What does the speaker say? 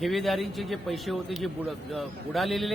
ठेवीदारींचे जे पैसे होते, जे बुडालेले.